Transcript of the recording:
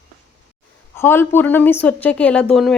Hall पूर्ण मी स्वच्छ केला दोन.